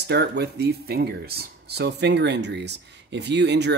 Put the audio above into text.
Start with the fingers. So finger injuries. If you injure